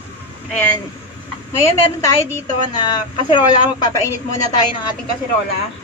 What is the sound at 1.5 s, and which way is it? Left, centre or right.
Speech, centre.